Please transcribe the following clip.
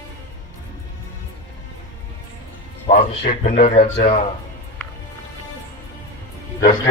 मारुती शेठ भिन्नर यांच्या.